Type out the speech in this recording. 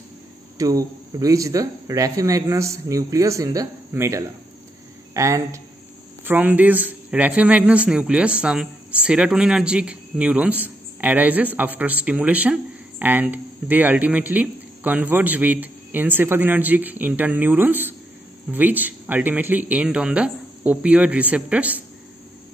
To reach the raphe magnus nucleus in the medulla. And from this raphe magnus nucleus, some serotoninergic neurons arises after stimulation, and they ultimately converge with encephalinergic interneurons, which ultimately end on the opioid receptors.